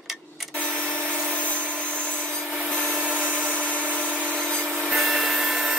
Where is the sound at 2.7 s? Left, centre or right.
Left.